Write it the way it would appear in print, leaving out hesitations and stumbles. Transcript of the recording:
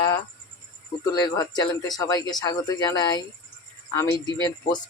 পুতুলের ঘর চ্যানেলতে সবাইকে স্বাগত জানাই। আমি ডিমের পোস্ট।